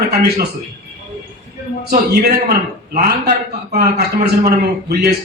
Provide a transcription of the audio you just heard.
Commission వస్తుంది. So ఈ విధంగా మనం long term customers మనము బిల్డ్.